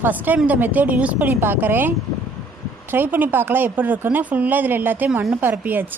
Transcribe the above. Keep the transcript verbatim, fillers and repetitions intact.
First time இந்த method use பண்ணி பார்க்குறேன். ட்ரை பண்ணி பார்க்கலாம் எப்படி இருக்குன்னு. ஃபுல்லாக இதில் எல்லாத்தையும் மண் பரப்பியாச்சு.